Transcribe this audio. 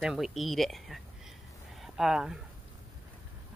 And we eat it.